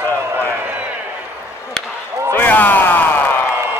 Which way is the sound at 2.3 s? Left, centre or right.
Left.